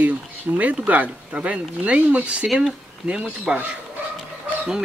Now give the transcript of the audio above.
No meio do galho, tá vendo? Nem muito em cima, nem muito baixo. No